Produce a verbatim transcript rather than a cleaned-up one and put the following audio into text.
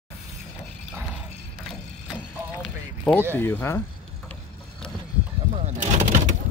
Oh, baby. yeah. Both of you, huh? Come on now.